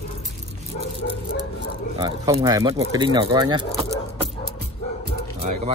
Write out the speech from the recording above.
Đấy, không hề mất một cái đinh nào các bác nhé. Đấy, các bác.